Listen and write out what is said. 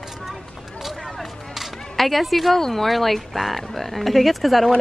I guess you go more like that, but I think it's because I don't want